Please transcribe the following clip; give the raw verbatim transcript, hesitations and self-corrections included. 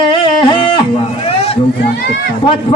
એવા ગૌદાન કરતા. પાંચ.